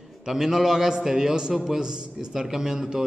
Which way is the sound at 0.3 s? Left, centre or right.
Centre.